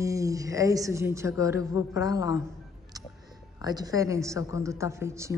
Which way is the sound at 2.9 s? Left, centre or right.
Centre.